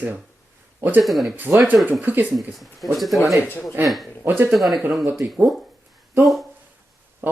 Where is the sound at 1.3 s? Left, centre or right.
Right.